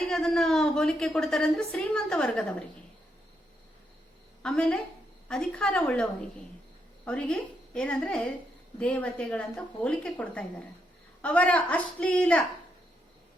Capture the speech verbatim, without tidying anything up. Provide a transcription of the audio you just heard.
ಅದನ್ನ ಹೋಲಿಕೆ ಕೊಡ್ತಾರೆ ಅಂದ್ರೆ ಶ್ರೀಮಂತ ವರ್ಗದವರಿಗೆ, ಆಮೇಲೆ ಅಧಿಕಾರ ಉಳ್ಳವರಿಗೆ. ಅವರಿಗೆ ಏನಂದ್ರೆ ದೇವತೆಗಳಂತ ಹೋಲಿಕೆ ಕೊಡ್ತಾ ಇದ್ದಾರೆ. ಅವರ ಅಶ್ಲೀಲ.